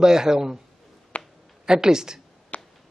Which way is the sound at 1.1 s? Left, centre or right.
Left.